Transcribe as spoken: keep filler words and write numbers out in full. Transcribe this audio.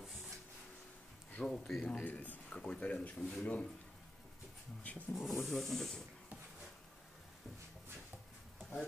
Желтый или какой-то рядышком зеленый. Сейчас мы попробуем сделать негатив.